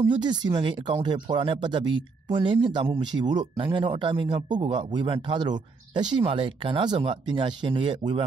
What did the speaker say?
မြို့သစ်စီမံကိန်းအကောင်အထည်ဖော်တာနဲ့ပတ်သက်ပြီး ပွင့်လင်းမြင်သာမှုမရှိဘူးလို့ နိုင်ငံတော်အတိုင်ပင်ခံပုဂ္ဂိုလ်ကဝေဖန်ထားသလို လက်ရှိမှာလည်း ကဏ္ဍစုံကပညာရှင်တွေရဲ့ဝေဖန်